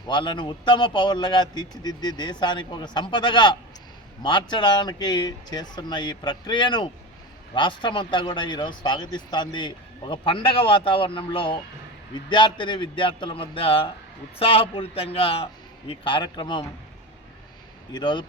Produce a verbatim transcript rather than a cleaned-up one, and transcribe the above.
వాళ్ళను ఉత్తమ పౌరులుగా తీర్చిదిద్ది దేశానికి ఒక సంపదగా మార్చడానికి చేస్తున్న ఈ ప్రక్రియను రాష్ట్రమంతా కూడా ఈరోజు స్వాగతిస్తుంది. ఒక పండగ వాతావరణంలో విద్యార్థిని విద్యార్థుల మధ్య ఉత్సాహపూరితంగా ఈ కార్యక్రమం ఈరోజు.